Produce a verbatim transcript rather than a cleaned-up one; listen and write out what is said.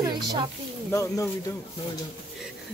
Shopping. No, no, we don't. No, we don't.